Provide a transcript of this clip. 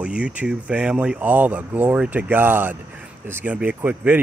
YouTube family, all the glory to God. This is going to be a quick video.